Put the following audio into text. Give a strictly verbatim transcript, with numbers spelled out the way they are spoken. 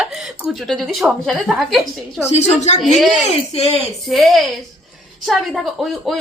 কুচুটা যদি সংসারে থাকে, সেই সেই সংসার ভেঙে শেষ। শেষ। স্বাভাবিক। দেখো, ওই ওই।